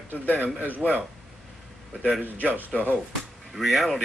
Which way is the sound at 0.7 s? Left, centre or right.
Right.